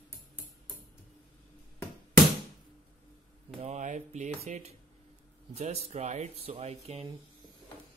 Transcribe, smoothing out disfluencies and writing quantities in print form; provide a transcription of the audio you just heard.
Now I place it just right so I can